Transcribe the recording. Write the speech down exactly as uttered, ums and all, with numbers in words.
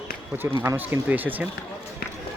প্রচুর মানুষ কিন্তু এসেছেন।